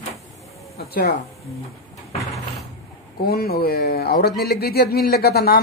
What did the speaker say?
अच्छा, कौन औरत ने लिख गई थी, आदमी ने लिखा था नाम?